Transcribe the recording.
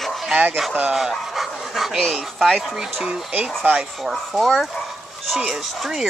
Agatha A5328544. She is 3